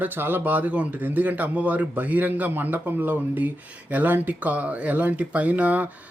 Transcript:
చాలా బాధగా ఉంటుంది. ఎందుకంటే అమ్మవారు బహిరంగ మండపంలో ఉండి ఎలాంటి పైన